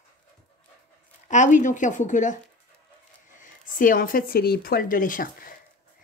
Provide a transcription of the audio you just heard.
Ah oui, donc il en faut que là. C'est en fait, c'est les poils de l'écharpe.